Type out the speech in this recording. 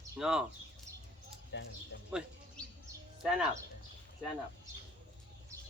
No. Stand up. Stand up.